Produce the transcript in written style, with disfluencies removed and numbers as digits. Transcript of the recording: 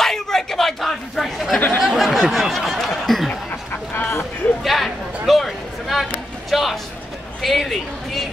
Why are you breaking my concentration? Dad, Lori, Samantha, Josh, Kaylee, Keegan.